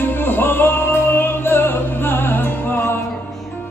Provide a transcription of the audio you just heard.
Hold of my heart.